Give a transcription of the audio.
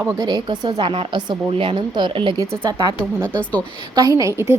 वगैरे कसं जाणार असं बोलल्यानंतर लगेचच आता तो म्हणत असतो, काही नाही, इथे.